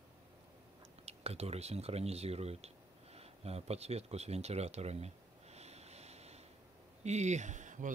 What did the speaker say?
который синхронизирует подсветку с вентиляторами. И